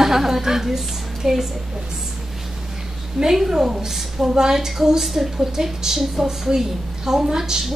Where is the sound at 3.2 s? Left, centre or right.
Centre.